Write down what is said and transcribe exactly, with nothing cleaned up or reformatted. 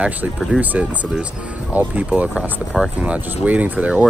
Actually produce it, and so there's all people across the parking lot just waiting for their order.